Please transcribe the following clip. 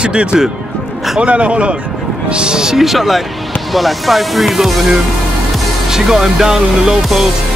She did to him. Hold on, hold on. She shot like 5 threes over him. She got him down in the low post.